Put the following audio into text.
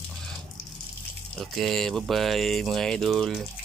Okay, bye-bye mga idol.